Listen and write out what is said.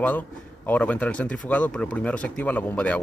Ahora va a entrar el centrifugado, pero primero se activa la bomba de agua.